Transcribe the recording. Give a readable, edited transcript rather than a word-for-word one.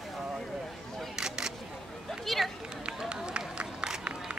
Peter.